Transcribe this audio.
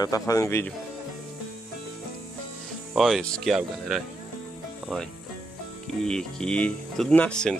Eu tá fazendo vídeo. Olha os quiabos, galera. Olha. Aqui, aqui. Tudo nascendo.